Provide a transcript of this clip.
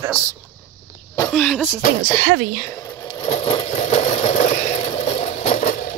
This thing is heavy.